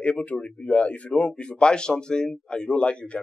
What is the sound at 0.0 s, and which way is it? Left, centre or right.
Speech, left.